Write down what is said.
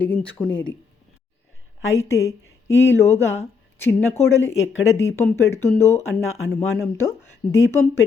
వెలిగించుకునేది. అయితే ఈలోగా చిన్న కోడలు ఎక్కడ దీపం పెడుతుందో అన్న అనుమానంతో దీపం.